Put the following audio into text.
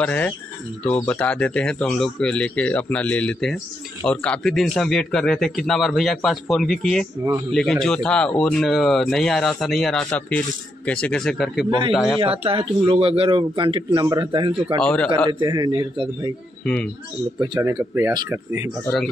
है तो बता देते हैं, तो हम लोग लेके अपना ले लेते हैं। और काफ़ी दिन से हम वेट कर रहे थे, कितना बार भैया के पास फ़ोन भी किए, लेकिन जो था वो नहीं आ रहा था, नहीं आ रहा था। फिर कैसे कैसे करके बहुत आया। नहीं आता है तो हम लोग अगर कांटेक्ट नंबर रहता है तो कांटेक्ट कर लेते हैं, नहीं रहता तो भाई हम लोग पहचाने का प्रयास करते हैं। और।